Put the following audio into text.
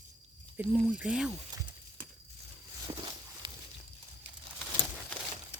เป็นหมู่อีกแล้ว